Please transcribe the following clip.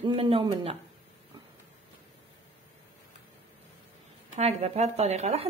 منا ومنا هكذا بهذه الطريقة. راح.